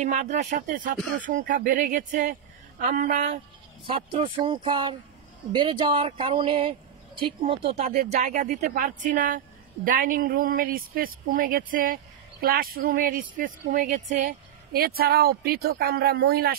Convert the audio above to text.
মাদ্রাসাতে ছাত্র সংখ্যা বেড়ে গেছে। আমরা ছাত্র সংখ্যা বেড়ে যাওয়ার কারণে ঠিকমতো তাদের জায়গা দিতে পারছি না। ডাইনিং রুমের স্পেস কমে গেছে, ক্লাসরুমের স্পেস কমে গেছে। এছাড়াও পৃথক আমরা মহিলা।